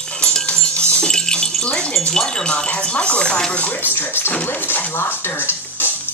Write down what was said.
Libman's Wonder Mop has microfiber grip strips to lift and lock dirt.